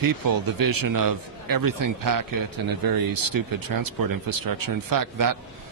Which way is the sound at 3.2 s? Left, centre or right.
Right.